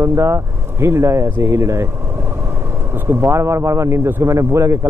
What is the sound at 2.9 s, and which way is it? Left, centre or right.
Speech, right.